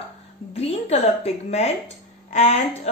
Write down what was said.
green color pigment and